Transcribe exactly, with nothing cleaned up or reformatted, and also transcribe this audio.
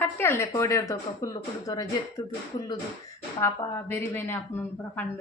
ಕಟ್ಟೆ ಅಲ್ಲೇ ಕೋಡೆರ್ದೊಕ್ಕ ಕುಲ್ಲು ಕುಲ್ಲು ದೊರ ಜೆತ್ತುದು ಕುಲ್ಲುದು ಪಾಪ ಬೆರಿ ಬೇನೆ ಆಪುಂಡು ಪೂರ ಪಂಡ್.